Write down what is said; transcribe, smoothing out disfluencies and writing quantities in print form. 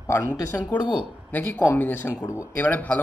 Permutation করব নাকি combination করব। এবারে ভালো।